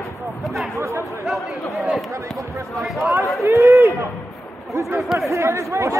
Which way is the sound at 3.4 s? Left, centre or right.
Right.